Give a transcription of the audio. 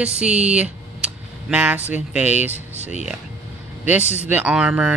See mask and face. So yeah, this is the armor.